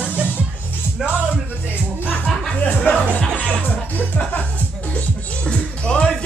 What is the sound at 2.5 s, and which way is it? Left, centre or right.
Music, left.